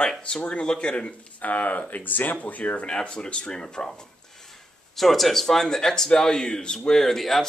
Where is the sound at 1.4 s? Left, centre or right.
Left.